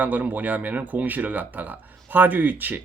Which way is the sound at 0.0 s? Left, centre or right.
Right.